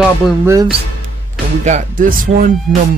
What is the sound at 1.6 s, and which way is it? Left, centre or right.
Speech, right.